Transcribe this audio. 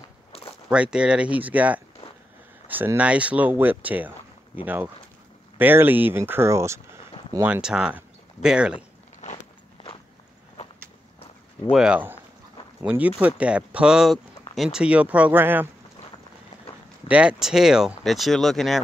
right there that he's got, it's a nice little whiptail, you know, barely even curls one time, barely. Well, when you put that pug into your program, that tail that you're looking at